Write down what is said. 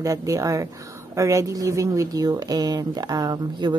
That they are already living with you and you will